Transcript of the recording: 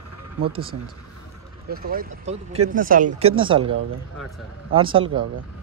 मोती सिंह। कितने साल का होगा? 8 साल। 8 साल का होगा।